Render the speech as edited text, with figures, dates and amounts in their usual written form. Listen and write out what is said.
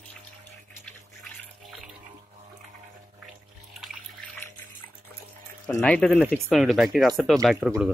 இப்போ நைட்ரஜனை ஃபிக்ஸ் பண்ணக்கூடிய bacteria Azotobacter கொடுக்குறோம்.